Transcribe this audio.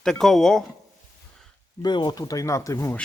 Te koło było tutaj na tym właśnie.